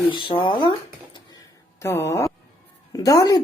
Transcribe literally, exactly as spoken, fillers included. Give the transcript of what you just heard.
Мішала. Так. Далі.